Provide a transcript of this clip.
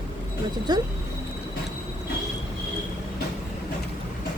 মাছের ঝোল।